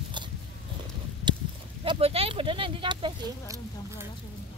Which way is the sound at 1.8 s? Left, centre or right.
Right.